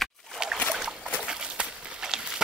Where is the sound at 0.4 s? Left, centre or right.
Centre.